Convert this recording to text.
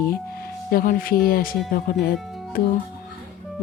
যখন ফিরে আসে তখন এত।